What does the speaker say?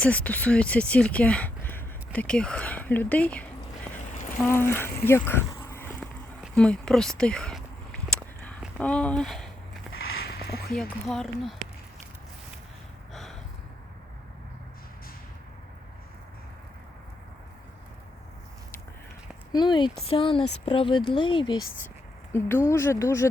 Це стосується тільки таких людей, як ми, простих. Ох, як гарно. Ну і ця несправедливість дуже-дуже.